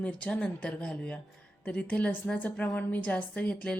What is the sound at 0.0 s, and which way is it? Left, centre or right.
A woman's voice, centre.